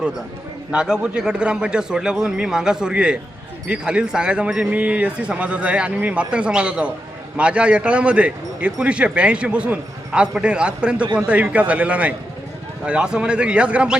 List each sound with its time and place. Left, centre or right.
0.7 s a man's voice: centre